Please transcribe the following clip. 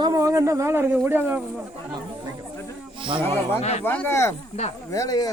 வாங்க, என்ன வேலை இருக்கு, ஓடியாங்க. வாங்க வாங்க வாங்க, வேலையை.